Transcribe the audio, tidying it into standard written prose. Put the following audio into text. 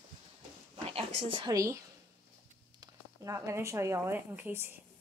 My ex's hoodie. I'm not going to show y'all it in case.